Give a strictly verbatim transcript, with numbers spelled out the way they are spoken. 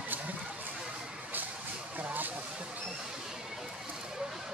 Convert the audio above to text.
ក្រាប។